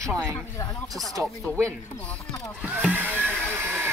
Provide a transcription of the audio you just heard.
Trying to stop the wind.